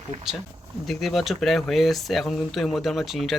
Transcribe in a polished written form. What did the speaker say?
ফুটছে, দেখতেই পাচ্ছ প্রায় হয়ে এসছে। এখন কিন্তু এর মধ্যে আমরা চিনিটা।